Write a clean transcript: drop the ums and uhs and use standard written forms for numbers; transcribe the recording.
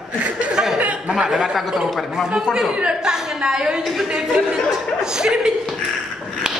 Eh maman, da ngaa tàggatoo ba pare, maman bu fontoo. Tàng naa yooyu ñu tuddee firibij firibij.